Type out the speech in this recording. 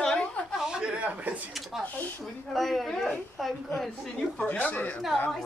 Shit happens. Hi, sweetie. How are you been? I'm good. I haven't seen you forever. No, I